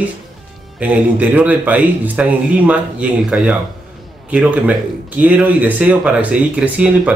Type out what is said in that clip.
En el interior del país, y están en Lima y en el Callao. Quiero y deseo para seguir creciendo y para